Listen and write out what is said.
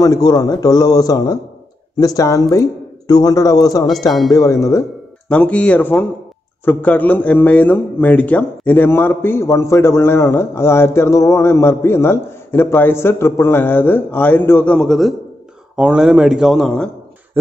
മണിക്കൂറാണ്, 12 അവേഴ്സാണ്. ഇതിന്റെ stand by 200 അവേഴ്സാണ് stand by പറയുന്നത്. നമുക്ക് ഈ ഇയർഫോൺ ഫ്ലിപ്കാർട്ടിലും MIന്നും മേടിക്കാം. ഇതിന്റെ MRP 1599 ആണ്. അത് 1600 രൂപയാണ് MRP. എന്നാൽ ഇതിന്റെ പ്രൈസ് 999, അതായത് 1000 രൂപക്ക് നമുക്കത് ഓൺലൈനിൽ മേടിക്കാവുന്നതാണ്.